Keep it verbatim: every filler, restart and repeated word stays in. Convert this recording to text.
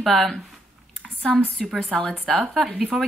But some super solid stuff. Before we